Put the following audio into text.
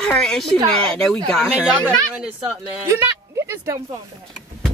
Her and she mad that we got her. Man, y'all better run this up, man. You not get this dumb phone back.